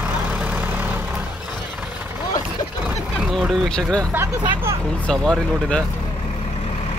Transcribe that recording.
ನೋಡಿ ವೀಕ್ಷಕರೇ, ಫುಲ್ ಸವಾರಿ ನೋಡಿದೆ.